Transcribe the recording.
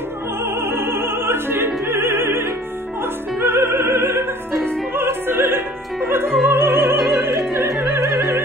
(no speech)